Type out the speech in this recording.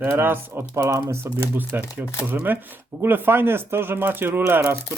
Teraz odpalamy sobie boosterki, otworzymy. W ogóle fajne jest to, że macie rulera, z